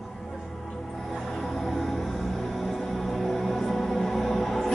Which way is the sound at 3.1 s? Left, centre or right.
Centre.